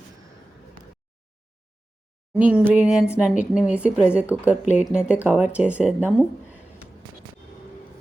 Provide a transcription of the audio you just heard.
అన్ని ఇంగ్రీడియంట్స్ అన్నిటిని వేసి ప్రెషర్ కుక్కర్ ప్లేట్ని అయితే కవర్ చేసేద్దాము.